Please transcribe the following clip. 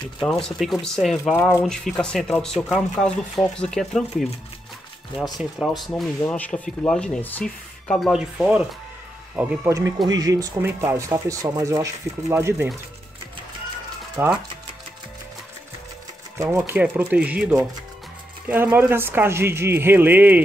Então você tem que observar onde fica a central do seu carro. No caso do Focus aqui é tranquilo, né? A central, se não me engano, acho que fica do lado de dentro. Se ficar do lado de fora, alguém pode me corrigir nos comentários, tá, pessoal? Mas eu acho que fica do lado de dentro, tá? Então aqui é protegido, ó. Que a maioria dessas caixas de relé,